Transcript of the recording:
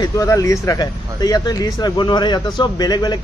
সেইটো এটা লিষ্ট ৰাখে। তো ইয়াতে লিষ্ট ৰাখিব নোৱাৰে, ইয়াতে চব বেলেগ বেলেগ।